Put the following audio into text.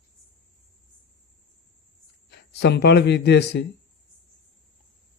સંભાળવી દેશે.